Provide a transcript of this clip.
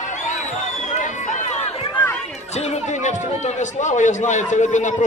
Цій людині абсолютно не слава, я знаю, ця людина.